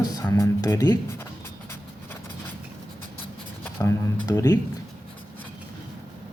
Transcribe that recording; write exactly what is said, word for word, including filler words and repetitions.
সামান্তরিক সামান্তরিক।